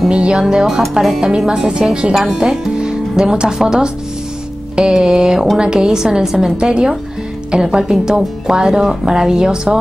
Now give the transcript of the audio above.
Millón de hojas para esta misma sesión gigante de muchas fotos. Una que hizo en el cementerio, en el cual pintó un cuadro maravilloso.